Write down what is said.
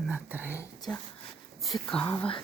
Третя. Цікава.